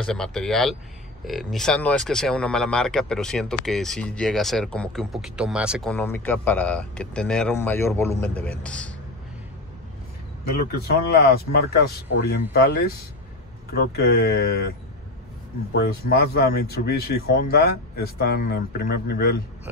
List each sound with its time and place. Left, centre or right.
0.0 s speech: centre
10.7 s speech: left
15.7 s speech: left